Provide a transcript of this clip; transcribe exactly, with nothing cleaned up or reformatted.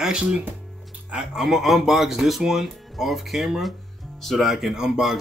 Actually, I, I'm gonna unbox this one off camera so that I can unbox.